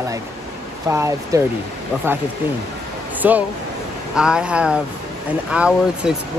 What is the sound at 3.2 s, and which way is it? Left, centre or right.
Speech, centre.